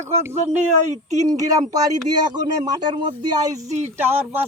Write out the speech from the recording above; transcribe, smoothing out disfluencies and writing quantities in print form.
জন্য ওই 3 গ্রাম পাড়ি দিয়ে এখন এই মাঠের মধ্যে আইছি টাওয়ার।